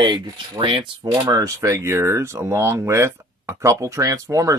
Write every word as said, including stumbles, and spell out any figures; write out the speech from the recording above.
Transformers figures, along with a couple Transformers.